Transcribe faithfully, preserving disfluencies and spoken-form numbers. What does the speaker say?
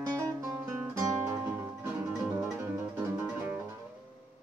(no speech)